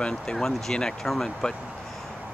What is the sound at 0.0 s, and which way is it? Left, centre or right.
Speech, centre.